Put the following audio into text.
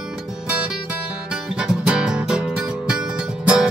(no speech)